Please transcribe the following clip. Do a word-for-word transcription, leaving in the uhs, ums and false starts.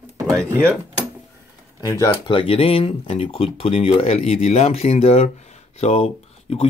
right here, and you just plug it in, and you could put in your L E D lamps in there. So you could